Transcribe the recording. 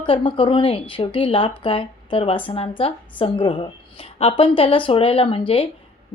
कर्म करूनही शेवटी लाभ काय, तर वासनांचा संग्रह. आपण त्याला सोडायला म्हणजे.